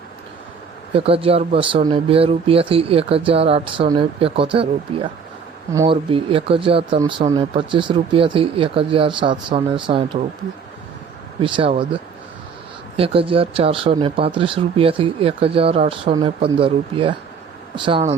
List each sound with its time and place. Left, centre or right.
0.9 s speech: right
5.8 s speech: right
11.4 s speech: right
13.0 s speech: right